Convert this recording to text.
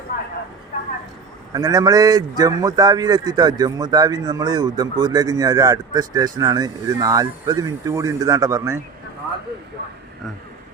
അങ്ങനെ നമ്മൾ ജമ്മു താവിയിലെത്തിട്ടോ. ജമ്മു താവി നമ്മൾ ഉധംപൂരിലേക്ക് ഇനി ഒരു അടുത്ത സ്റ്റേഷനാണ്. ഒരു 40 മിനിറ്റ് കൂടി ഉണ്ട് എന്നാട്ടോ പറഞ്ഞേ. ആ.